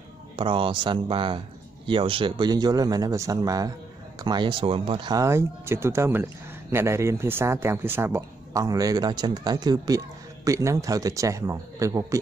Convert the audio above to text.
ប្រសិនបើ要是 ព្រោះយើងយល់ហើយមែនទេ?ប្រសិនបើខ្មែរយើងស្រួលបំផុតហើយជាទូទៅអ្នកដែលរៀនភាសាទាំងភាសាអង់គ្លេសក៏ដោយចិនក៏ដោយគឺពាក្យហ្នឹងត្រូវតែចេះហ្មងពេលព្រោះពាក្យ។